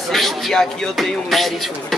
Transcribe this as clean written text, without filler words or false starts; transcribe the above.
Que aqui eu tenho mérito.